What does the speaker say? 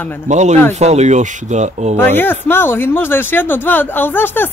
Malo im fali još da... Pa jes, malo, i možda još jedno, dva, ali znaš šta?